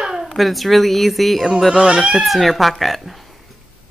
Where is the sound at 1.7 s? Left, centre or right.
Centre.